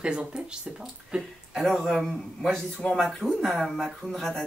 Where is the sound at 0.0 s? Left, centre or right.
Right.